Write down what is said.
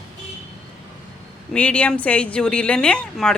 Medium size ಉರಿಲೇ.